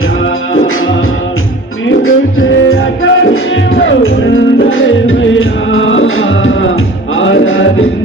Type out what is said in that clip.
మేలు చేయక నీవు ఉండలేవయ్యా. ఆరాధించ.